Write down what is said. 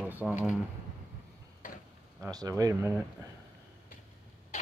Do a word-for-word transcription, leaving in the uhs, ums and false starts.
Something. I said, wait a minute.